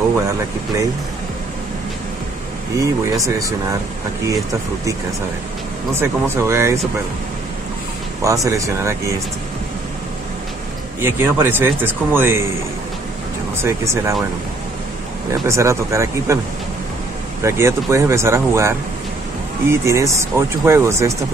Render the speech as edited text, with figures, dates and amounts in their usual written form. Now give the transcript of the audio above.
Voy a darle aquí play. Y voy a seleccionar aquí esta frutica, ¿sabes? No sé cómo se juega eso, pero voy a seleccionar aquí este. Y aquí me aparece este, es como de... Yo no sé qué será, bueno. Voy a empezar a tocar aquí, pero aquí ya tú puedes empezar a jugar. Y tienes 8 juegos. Esta